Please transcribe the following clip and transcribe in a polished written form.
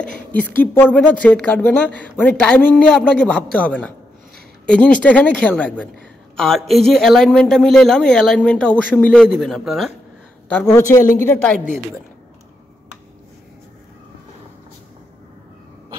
Skip পড়বে না, thread কাটবে না, মানে টাইমিং নিয়ে আপনাকে ভাবতে হবে না। এই জিনিসটা এখানে খেয়াল রাখবেন। আর এই যে অ্যালাইনমেন্টটা মিলাইলাম, এই অ্যালাইনমেন্টটা অবশ্যই মিলিয়ে দিবেন আপনারা। তারপর হচ্ছে এলিঙ্কিটা টাইট দিয়ে দিবেন।